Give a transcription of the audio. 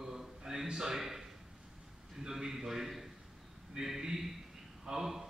An insight in the meanwhile, namely how